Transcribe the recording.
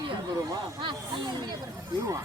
போடுவோமா? இருமா.